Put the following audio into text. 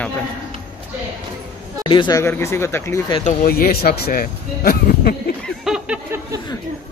यहाँ पे। से अगर किसी को तकलीफ है तो वो ये शख्स है।